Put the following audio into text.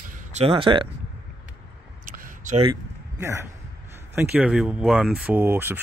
So that's it. So yeah, thank you everyone for subscribing.